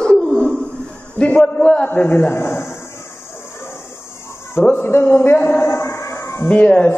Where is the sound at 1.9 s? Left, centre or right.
Left.